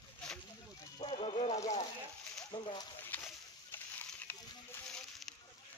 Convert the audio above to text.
भगो राजा। मंगा।